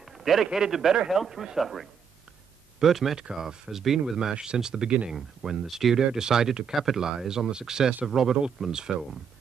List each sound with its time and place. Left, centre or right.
0.0 s a sound: centre
0.5 s speech: centre
4.3 s speech: centre